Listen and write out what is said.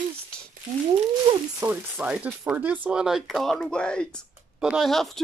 Ooh, I'm so excited for this one. I can't wait. But I have to.